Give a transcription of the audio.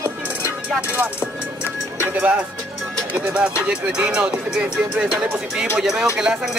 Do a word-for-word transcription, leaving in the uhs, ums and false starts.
Ya te vas. Ya te vas, ya te vas, oye cretino, dice que siempre sale positivo, ya veo que la sangre.